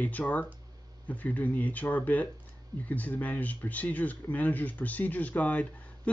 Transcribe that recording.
HR. If you're doing the HR bit, you can see the manager's procedures guide.